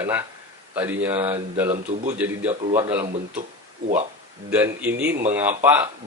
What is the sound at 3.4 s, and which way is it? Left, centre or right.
Speech, right.